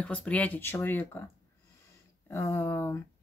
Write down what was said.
Восприятий человека.